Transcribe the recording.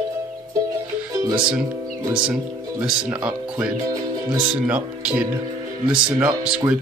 Listen, listen, listen up, quid. Listen up, kid. Listen up, squid.